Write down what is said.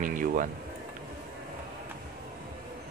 Mingyuan.